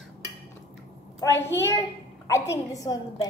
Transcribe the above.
Right here, I think this one's the best.